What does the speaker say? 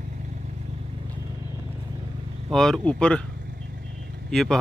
और ऊपर ये पहाड़।